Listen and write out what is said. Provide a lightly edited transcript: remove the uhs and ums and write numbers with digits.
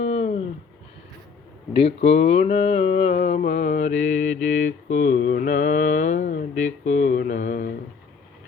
ডেকো না আমারে, ডেকো না, ডেকো না।